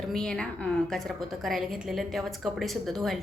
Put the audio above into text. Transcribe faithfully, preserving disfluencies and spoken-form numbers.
तर मी आहे ना अं, कचरा पोतं करायला घेतलेलं आणि तेव्हाच कपडेसुद्धा धुवायला.